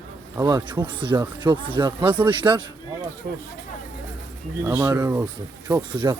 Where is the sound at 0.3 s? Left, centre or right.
Centre.